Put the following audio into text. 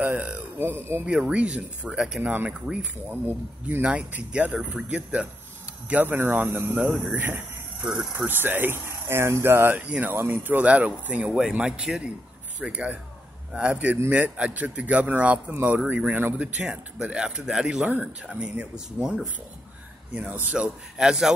Won't be a reason for economic reform. We'll unite together, forget the governor on the motor, per se, and, you know, I mean, throw that thing away. My kid, I have to admit, I took the governor off the motor. He ran over the tent. But after that, he learned. I mean, it was wonderful, you know. So as I